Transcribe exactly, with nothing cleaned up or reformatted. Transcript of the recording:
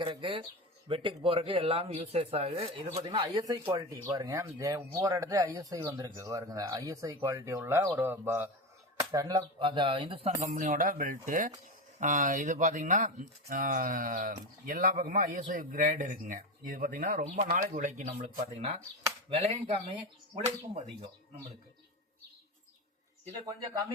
இருக்கு, வெட்டுக்கு போறதுக்கு எல்லாமே யூசேஸ் ஆகுது. இது பார்த்தீங்கன்னா ஐஎஸ்ஐ குவாலிட்டி பாருங்க. இந்த ஒவ்வொரு இடத்துலையும் ஐஎஸ்ஐ வந்திருக்கு பாருங்க. ஐஎஸ்ஐ குவாலிட்டி உள்ள ஒரு டன்லப், அந்த இந்துஸ்தான் கம்பெனியோட பெல்ட்டு. இது பார்த்தீங்கன்னா ஆஹ், எல்லா பக்கமும் ஐஎஸ்ஐ கிரேடு இருக்குங்க. இது பார்த்தீங்கன்னா ரொம்ப நாளைக்கு உழைக்கும் நம்மளுக்கு. பார்த்தீங்கன்னா விலையும் கம்மி, உழைப்பும் அதிகம் நம்மளுக்கு. இது கொஞ்சம் கம்மி.